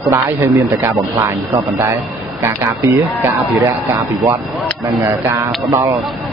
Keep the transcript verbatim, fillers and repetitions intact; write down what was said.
ស្ដាយហើយមានតែការបំផ្លាញ ក៏ប៉ុន្តែការការពារ ការអភិរក្ស ការអភិវឌ្ឍ និងការផ្ដល់